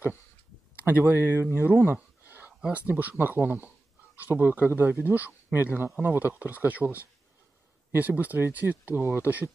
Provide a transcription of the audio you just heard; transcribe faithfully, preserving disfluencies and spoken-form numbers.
Одеваю ее не ровно, а с небольшим наклоном, чтобы когда ведешь медленно, она вот так вот раскачивалась. Если быстро идти, то тащить.